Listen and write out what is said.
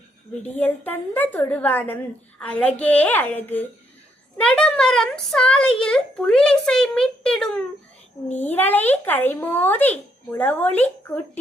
விடியல் தந்த தொடுவானம் அழகே அழகு. நடுமரம் சாலையில் புள்ளிசை மீட்டிடும், நீரலை கரைமோதி முளவொளி கூட்டி.